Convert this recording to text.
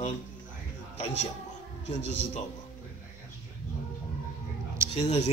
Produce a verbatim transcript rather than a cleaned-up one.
感想嘛，这样就知道嘛。现在。